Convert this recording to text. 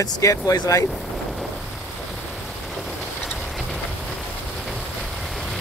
Scared for his life.